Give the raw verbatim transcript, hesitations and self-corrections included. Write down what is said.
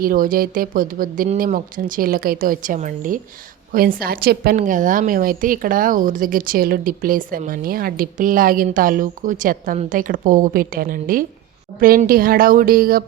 ఈ రోజైతే పొద్దు పొద్దున్నే మొక్కజొన్న చేలోకి అయితే వచ్చామండి. పోయినసారి చెప్పాను కదా, మేమైతే ఇక్కడ ఊరి దగ్గర చేలో డిప్పులు వేసామని. ఆ డిప్పులు లాగిన తాలూకు చెత్త అంతా ఇక్కడ పోగు పెట్టానండి. అప్పుడేంటి హడావుడిగా.